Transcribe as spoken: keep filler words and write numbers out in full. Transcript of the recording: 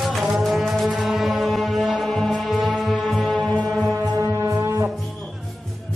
(no speech)